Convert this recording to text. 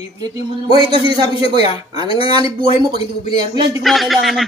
Boy, ito sinasabi sa'yo, boy, ha? Ah, nanganganib buhay mo pag hindi mo binayaran. Kuya, hindi ko nga kailangan ng